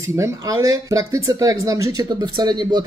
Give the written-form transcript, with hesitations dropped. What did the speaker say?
SIM-em, ale w praktyce to, jak znam życie, to by wcale nie było.